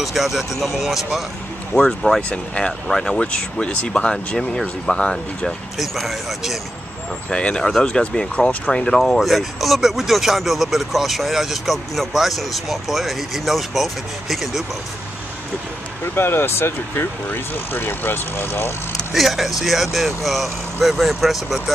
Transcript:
Those guys at the number one spot. Where's Bryson at right now? Which is he behind Jimmy or is he behind DJ? He's behind Jimmy. Okay, and are those guys being cross-trained at all? Or yeah, a little bit. We're trying to do a little bit of cross-training. I just, you know, Bryson is a smart player. And he knows both, and he can do both. What about Cedric Cooper? He's looked pretty impressive, I thought. He has. He has been very, very impressive. But